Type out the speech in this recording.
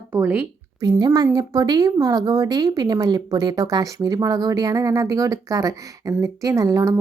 പുളി, പിന്നെ മഞ്ഞൾപ്പൊടി, മുളക് പൊടി, പിന്നെ മല്ലിപ്പൊടി കേട്ടോ. കാശ്മീരി മുളക് പൊടിയാണ് ഞാൻ അധികം എടുക്കാറ്. എന്നിട്ട് നല്ലോണം.